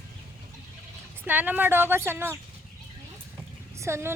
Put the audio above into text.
ಸ್ನಾನ ಮಾಡು ಹೋಗೋ ಸಣ್ಣ ಸಣ್ಣ.